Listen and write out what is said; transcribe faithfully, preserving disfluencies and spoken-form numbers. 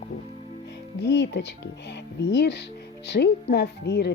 Діточки, вірш вчить нас вірити.